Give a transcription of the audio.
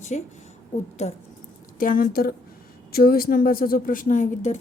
उत्तर. त्यानंतर 24 नंबरचा जो प्रश्न आहे विद्यार्थी.